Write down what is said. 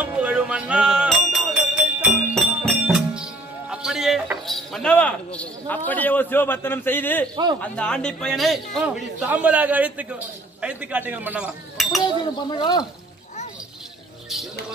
புகழும் அண்ணா. அப்படியே மன்னவா, அப்படியே ஒரு சிவபத்தனம் செய்து அந்த ஆண்டி பையனை இப்படி சாம்பலாக அழைத்து காட்டுங்கள் மன்னவா.